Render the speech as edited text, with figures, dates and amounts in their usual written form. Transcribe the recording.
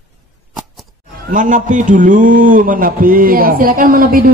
Menepi dulu, menepi. Ya, silakan menepi dulu.